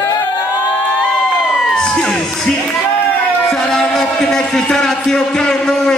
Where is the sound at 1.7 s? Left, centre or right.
Centre.